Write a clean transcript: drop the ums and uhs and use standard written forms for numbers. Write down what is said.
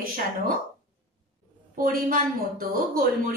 মেশানো, পরিমাণ মতো গোলমরিচ।